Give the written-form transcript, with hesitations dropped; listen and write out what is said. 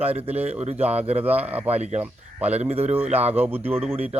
കാര്യത്തിൽ ഒരു ജാഗ്രത പാലിക്കണം. പലരും ഇതൊരു ലാഘവ ബുദ്ധിയോട് കൂടിയിട്ട്.